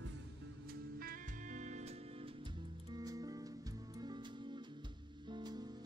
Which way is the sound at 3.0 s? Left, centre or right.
Centre.